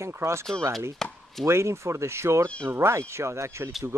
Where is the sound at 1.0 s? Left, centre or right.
Centre.